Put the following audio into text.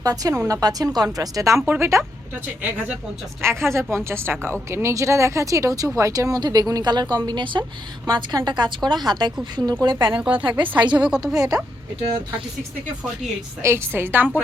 পাচ্ছেন, ওড়না পাচ্ছেন কন্ট্রাস্টে। দাম পড়বে এটা? এটা হচ্ছে 1050 টাকা। 1050 টাকা। ওকে, নেক্সট যেটা দেখাচ্ছি এটা হচ্ছে হোয়াইটের মধ্যে বেগুনি কালার কম্বিনেশন, মাঝখানটা কাজ করা, হাতায় খুব সুন্দর করে প্যানেল করা থাকবে। সাইজ হবে কত ভাই এটা? এটা 36 থেকে 48 সাইজ। 8 সাইজ। দাম।